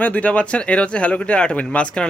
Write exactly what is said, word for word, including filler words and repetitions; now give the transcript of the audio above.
দুইটা পাচ্ছেন, এটা হচ্ছে হ্যালো কিটি আট মিনিট মাঝখানে।